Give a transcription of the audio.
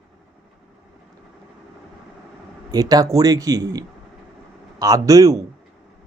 এটা করে কি আদৌ?